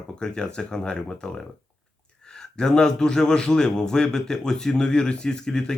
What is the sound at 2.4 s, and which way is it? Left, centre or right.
A man's voice, centre.